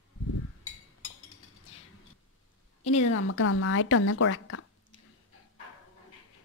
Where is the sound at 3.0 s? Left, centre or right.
Left.